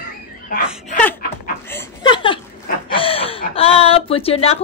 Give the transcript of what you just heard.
Ah, bojone aku.